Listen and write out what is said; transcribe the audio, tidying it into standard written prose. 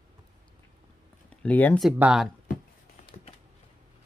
เหรียญ10 บาท